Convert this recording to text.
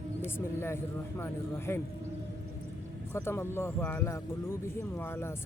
বিসমিল্লাহির রহমানির রহিম। খতামাল্লাহু আলা কুলুবিহিম ওয়া আলা।